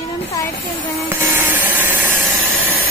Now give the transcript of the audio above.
हम साइड चल रहे हैं।